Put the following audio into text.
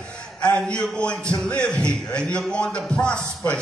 And you're going to live here, and you're going to prosper.